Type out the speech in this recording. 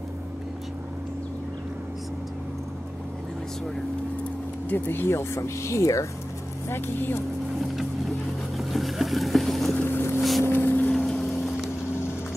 And then I sort of did the heel from here. Mackie, heel.